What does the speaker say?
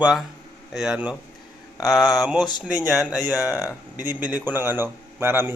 Ayan, no. Mostly niyan ay binibili ko ng ano, marami.